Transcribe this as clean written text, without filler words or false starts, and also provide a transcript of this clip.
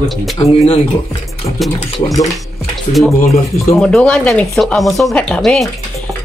Ang ina ko. Ato ko squadong. Sige, Bohol Martis to. Mudungan kami so musugat kami.